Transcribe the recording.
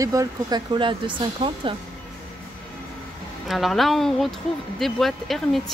Des bols Coca-Cola à 2,50. Alors là, on retrouve des boîtes hermétiques.